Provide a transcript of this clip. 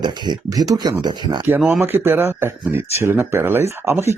দেখে, ভেতর কেন দেখে না? কেন আমাকে প্যারা? এক মিনিট, ছেলে না প্যারালাইজ? আমাকে।